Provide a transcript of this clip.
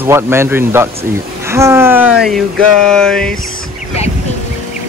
What mandarin ducks eat. Hi, you guys.